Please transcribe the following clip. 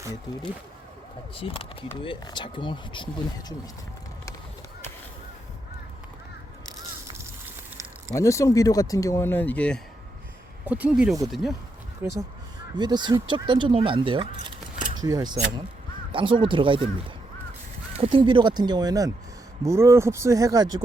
얘들이 같이 비료의 작용을 충분히 해줍니다. 완효성 비료 같은 경우는 이게 코팅 비료거든요. 그래서 위에다 슬쩍 던져 놓으면 안 돼요. 주의할 사항은 땅속으로 들어가야 됩니다. 코팅 비료 같은 경우에는 물을 흡수해 가지고.